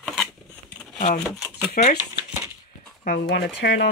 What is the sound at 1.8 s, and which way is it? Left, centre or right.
Speech, left.